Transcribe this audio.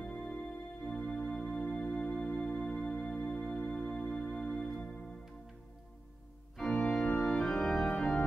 (no speech)